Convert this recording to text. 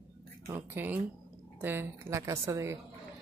Ok, de la casa de